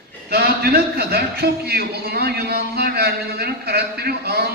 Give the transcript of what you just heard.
Daha düne kadar çok iyi olunan Yunanlılar ve Ermenilerin karakteri.